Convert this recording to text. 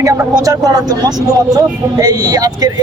আমরা প্রচার করার জন্য শুধুমাত্র এই আজকের।